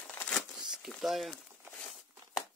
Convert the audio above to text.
С Китая.